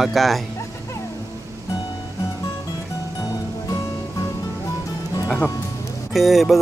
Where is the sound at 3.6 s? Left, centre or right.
Left.